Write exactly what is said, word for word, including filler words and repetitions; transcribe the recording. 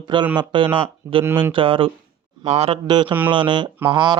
April ముప్పైన జన్మించారు. భారతదేశంలోని మహారా.